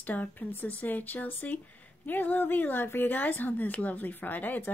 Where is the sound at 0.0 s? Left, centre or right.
Left.